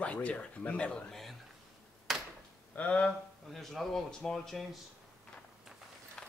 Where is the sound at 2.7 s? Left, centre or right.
Centre.